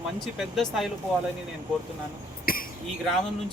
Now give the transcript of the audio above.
మంచి పెద్ద స్థాయిలో పోవాలని నేను కోరుతున్నాను. ఈ గ్రామం నుంచి.